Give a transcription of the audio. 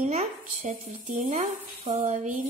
Četvrtina, polovina.